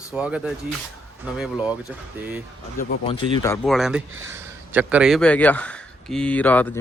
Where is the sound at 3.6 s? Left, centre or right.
Centre.